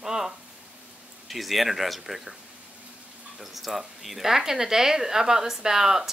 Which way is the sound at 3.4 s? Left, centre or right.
Centre.